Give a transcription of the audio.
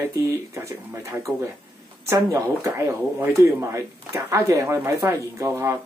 一啲價值唔係太高嘅，真又好假又好，我哋都要買。假嘅我哋買翻去研究下。